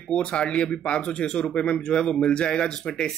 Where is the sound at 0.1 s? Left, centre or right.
Centre.